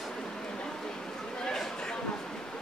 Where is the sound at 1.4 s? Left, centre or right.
Centre.